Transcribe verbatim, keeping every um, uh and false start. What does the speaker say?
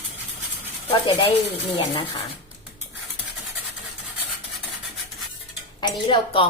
ก็จะได้เนียนนะคะ อันนี้เรากรอง